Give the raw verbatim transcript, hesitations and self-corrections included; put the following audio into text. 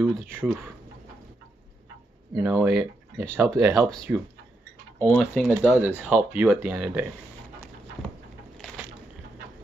The truth. You know, it, it helps, it helps you. Only thing it does is help you at the end of the day.